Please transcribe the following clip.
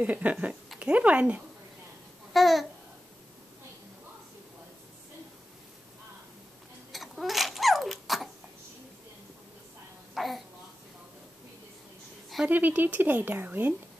Good one. What did we do today, Darwin?